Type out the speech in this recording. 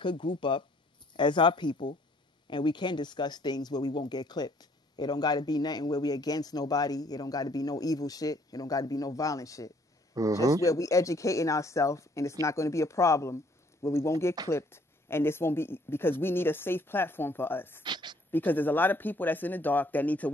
Could group up as our people and we can discuss things where we won't get clipped. It don't got to be nothing where we against nobody. It don't got to be no evil shit. It don't got to be no violent shit. Just where we educating ourselves and it's not going to be a problem, where we won't get clipped, and this won't be because we need a safe platform for us. Because there's a lot of people that's in the dark that need to.